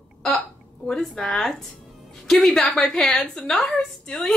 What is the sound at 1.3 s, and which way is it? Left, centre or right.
A woman's voice, centre.